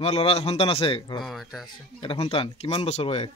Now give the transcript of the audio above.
তোমাৰ ল'ৰা সন্তান আছে ঘৰত? অঁ, এটা আছে। এটা সন্তান, কিমান বছৰ বয়স?